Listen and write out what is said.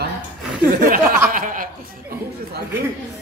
아, 혹시 4금?